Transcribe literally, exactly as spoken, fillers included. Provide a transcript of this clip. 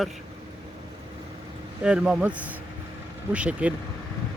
Elmamız bu şekil.